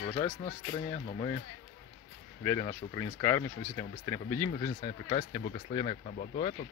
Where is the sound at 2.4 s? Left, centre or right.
Centre.